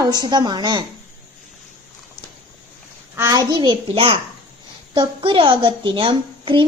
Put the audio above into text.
ഔഷധമാണ്. ആര്യവേപ്പില ത്വക്ക് രോഗത്തിനും.